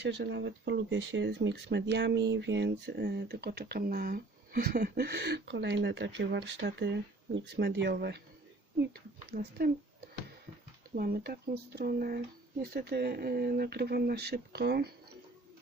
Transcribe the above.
Myślę, że nawet polubię się z mix mediami, więc tylko czekam na kolejne takie warsztaty mix mediowe. I tu następny. Tu mamy taką stronę. Niestety nagrywam na szybko.